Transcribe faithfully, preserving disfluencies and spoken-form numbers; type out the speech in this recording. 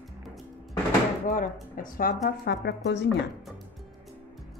E agora é só abafar pra cozinhar.